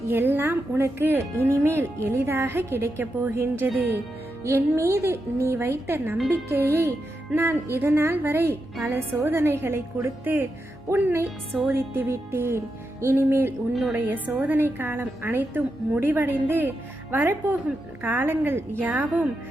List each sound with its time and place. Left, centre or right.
0.1 s a woman's voice: right